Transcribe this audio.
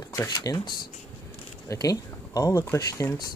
Questions. Okay, all the questions.